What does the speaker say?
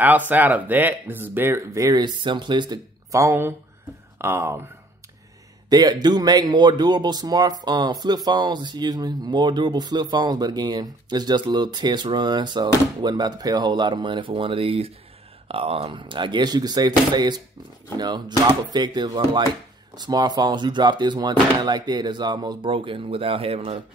Outside of that, this is very, very simplistic phone. They do make more durable smart flip phones, excuse me, more durable flip phones. But again, it's just a little test run, so I wasn't about to pay a whole lot of money for one of these. I guess you could safe to say it's, you know, drop effective, unlike smartphones. You drop this one time like that, it's almost broken without having to